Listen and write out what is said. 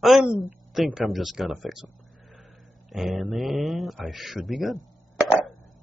I think I'm just going to fix them. And then I should be good.